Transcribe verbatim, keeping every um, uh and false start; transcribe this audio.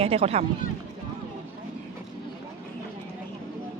ที่เขาทำ